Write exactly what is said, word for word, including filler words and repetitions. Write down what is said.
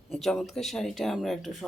এই চমৎকার শাড়িটা আমরা একটু।